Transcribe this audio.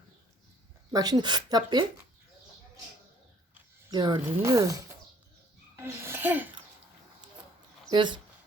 Bak şimdi yap bir. Gördün mü? Kız.